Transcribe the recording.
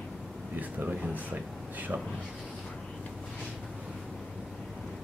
Is the right hand side sharp.